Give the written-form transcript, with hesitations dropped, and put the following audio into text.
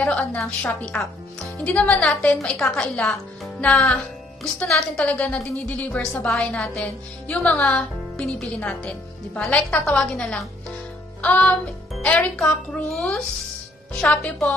Meron ng Shopee app. Hindi naman natin maikakaila na gusto natin talaga na dinideliver sa bahay natin yung mga binibili natin, di ba? Like, tatawagin na lang. Erica Cruz, Shopee po.